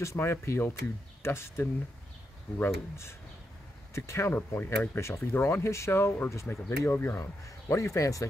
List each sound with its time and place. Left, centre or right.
0.0 s speech: left
4.3 s speech: left
7.4 s speech: left